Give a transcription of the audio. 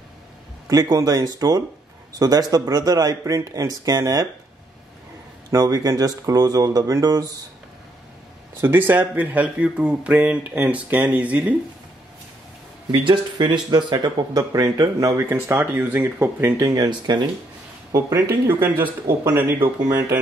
Click on the install. So that's the Brother iPrint and Scan app. Now we can just close all the windows. So this app will help you to print and scan easily. We just finished the setup of the printer. Now we can start using it for printing and scanning. For printing, you can just open any document.